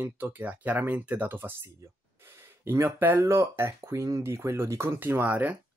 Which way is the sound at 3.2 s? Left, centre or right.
Right.